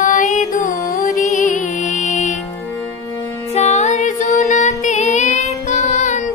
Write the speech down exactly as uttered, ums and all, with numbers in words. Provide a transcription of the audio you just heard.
দড়ি, চারজনাতে।